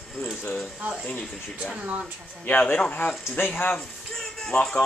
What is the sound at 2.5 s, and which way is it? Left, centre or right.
Speech, left.